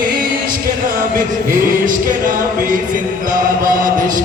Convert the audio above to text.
ইশক নবী, ইশক নবী জিন্দাবাদ।